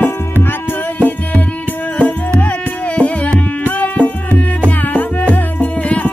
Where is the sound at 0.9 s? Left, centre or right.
Left.